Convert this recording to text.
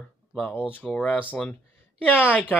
About old school wrestling. Yeah, I kind